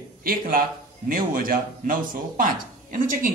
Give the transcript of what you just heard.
1,90,905. એનું ચેકિંગ.